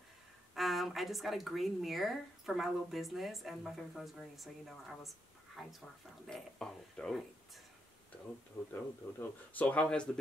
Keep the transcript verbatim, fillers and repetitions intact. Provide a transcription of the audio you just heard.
Um, I just got a green mirror for my little business, and my favorite color is green. So, you know, I was hyped when I found it. Oh, dope. Hyped. Dope, dope, dope, dope, dope. So how has the